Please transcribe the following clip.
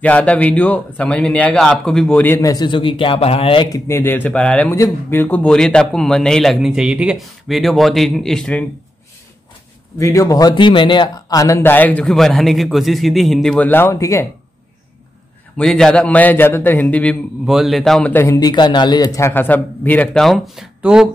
ज़्यादा वीडियो समझ में नहीं आएगा, आपको भी बोरियत महसूस होगी क्या पढ़ा रहा है, कितनी देर से पढ़ा रहा है। मुझे बिल्कुल बोरियत आपको नहीं लगनी चाहिए, ठीक है। वीडियो बहुत ही मैंने आनंददायक जो कि बनाने की कोशिश की थी, हिंदी बोल रहा हूँ, ठीक है। मैं ज़्यादातर हिंदी भी बोल लेता हूँ, मतलब हिंदी का नॉलेज अच्छा खासा भी रखता हूँ। तो।